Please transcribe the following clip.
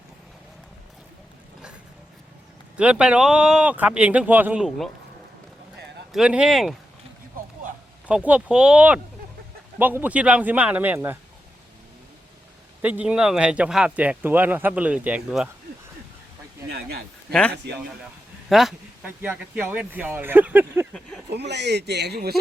เกินไปดอกขับเองทั้งพ่อทั้งลูกเนาะ เกินแห้ง ครอบครัวโพด บอกกูบ่คิดว่ามันสิมานะแม่นนะ แต่จริงต้องให้เจ้าภาพแจกตั๋วเนาะ สัปเหร่อแจกตั๋ว ยากยาก ฮะ เสียง ฮะ ใครเกียร์ก็เที่ยวเว้นเที่ยวแล้ว ผมเลยแจกอยู่มื้อ